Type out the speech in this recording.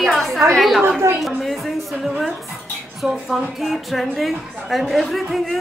I love Amazing silhouettes, so funky, trending, and everything.